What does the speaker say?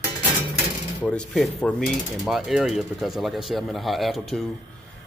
For this pick for me in my area, because like I said, I'm in a high altitude.